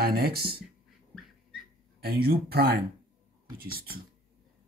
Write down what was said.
X and u prime, which is 2.